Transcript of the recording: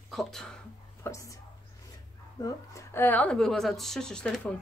Kot. Patrzcie. No. One były chyba za 3 czy 4 funty.